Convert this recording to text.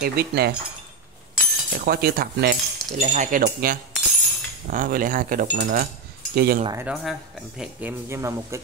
Cây vít nè, cái khóa chữ thập nè, với lại hai cây đục nha. Đó, với lại hai cây đục này nữa. Chưa dừng lại đó ha, tặng thiệt em với mà một cái.